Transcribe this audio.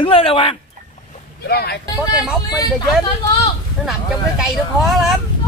Đứng lên đàng hoàng. Có cây móc mới được dính. Nó nằm trong cái cây nó khó lắm.